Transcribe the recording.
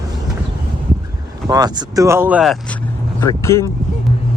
О, це туалет. Прикинь.